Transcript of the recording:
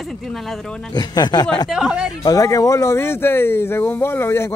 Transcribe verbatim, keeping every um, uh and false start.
Sentí una ladrona. Y volteo a ver y O sea que vos lo viste y según vos lo habías encontrado.